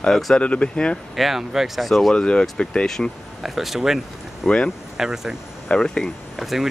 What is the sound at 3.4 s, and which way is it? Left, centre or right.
Speech, centre.